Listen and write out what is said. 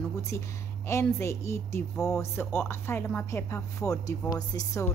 Ukuthi enze i-divorce or afile amaphepha for divorce. So.